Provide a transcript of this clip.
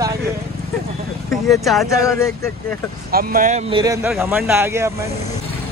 ये चाचा को देख सकते हो। अब मैं, मेरे अंदर घमंड आ गया, अब मैं।